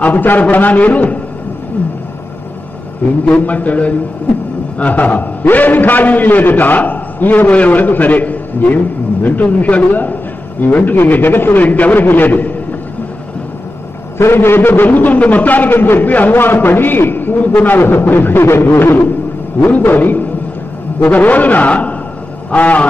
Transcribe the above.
అపచారపడనా నేను? ఇంకేం మాట్లాడాలి? ఏమి ఖాళీ లేదట. ఈయన పోయే వరకు సరే. ఏం వెంట చూశాడుగా, ఈ వెంట్రుక ఇంక జగత్తులో ఇంకెవరికి లేదు. సరే, ఏదో జరుగుతుంది మొత్తానికి అని చెప్పి అనుమానపడి ఊరుకున్నాడు ఒక 15 రోజులు. ఊరుకొని ఒక రోజున ఆ